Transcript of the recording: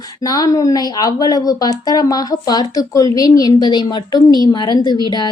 நான் உன்னை அவ்வளவு பத்திரமாக பார்த்து கொள்வேன் என்பதை மட்டும் நீ மறந்து விடாதே.